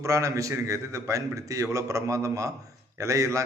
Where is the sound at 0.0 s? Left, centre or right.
Right.